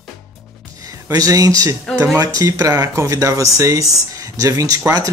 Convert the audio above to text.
Oi, gente, estamos aqui para convidar vocês, dia 24